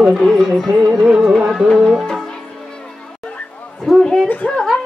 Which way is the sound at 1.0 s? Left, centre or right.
Centre.